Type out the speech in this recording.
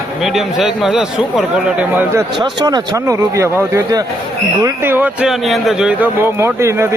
Medium સાઇઝમાં છે, super quality માલ છે. 696 રૂપિયા ભાવ થયો છે. ગુલટી ઓછી આની અંદર જોઈએ તો બહુ મોટી નથી.